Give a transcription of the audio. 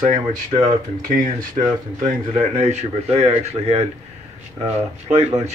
Sandwich stuff and canned stuff and things of that nature, but they actually had plate lunch.